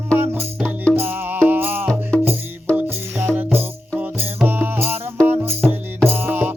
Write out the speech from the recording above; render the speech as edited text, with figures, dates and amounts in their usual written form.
মানুষ পেলি না, তুই বুঝি আর দুঃখ দেবার মানুষ পেলি না।